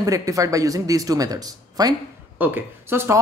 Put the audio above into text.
Be rectified by using these two methods. Fine. Okay. So stop.